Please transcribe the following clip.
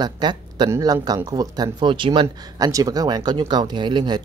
Là các tỉnh lân cận khu vực thành phố Hồ Chí Minh. Anh chị và các bạn có nhu cầu thì hãy liên hệ.